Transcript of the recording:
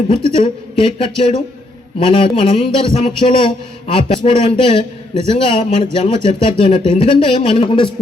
గుర్తు cake cut చేయడం, మనందరి సమక్షంలో ఆ పెట్టుకోవడం అంటే నిజంగా మన జన్మ చరితార్థమైనట్టు. ఎందుకంటే మనం.